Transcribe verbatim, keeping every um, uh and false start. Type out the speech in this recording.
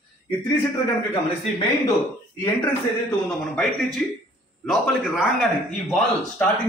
ఈ three seater కనుక గమనిస్తే మెయిన్ డోర్, ఈ ఎంట్రన్స్ ఏదైతే ఉందో మనం బయట నుంచి లోపలికి రాగానే ఈ వాల్ స్టార్టింగ్.